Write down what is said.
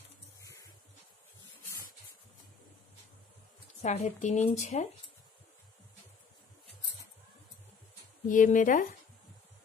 3.5 inch है। ये मेरा।